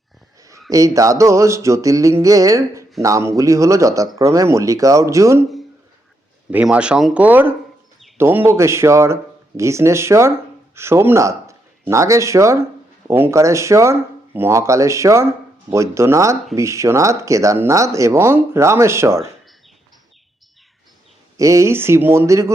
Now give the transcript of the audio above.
এই দ্বাদশ জ্যোতির্লিঙ্গের নামগুলি হলো যথাক্রমে মল্লিকার্জুন, ভীমাশঙ্কর, ত্র্যম্বকেশ্বর, ঘৃষ্ণেশ্বর, সোমনাথ, নাগেশ্বর, ওঙ্কারেশ্বর, মহাকালেশ্বর, বৈদ্যনাথ, বিশ্বনাথ, কেদারনাথ এবং রামেশ্বর। এই শিব মন্দিরগুলো।